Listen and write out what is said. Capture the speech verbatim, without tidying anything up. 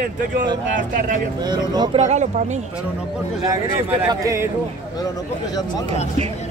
Entonces yo me da esta rabia. Pero no, no, pero hágalo para mí. Pero no porque sea ¿Para qué eso? Pero no porque sean malos.